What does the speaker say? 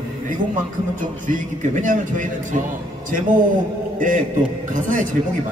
이 곡만큼은 좀 주의 깊게, 왜냐하면 저희는 제목에 또 가사의 제목이.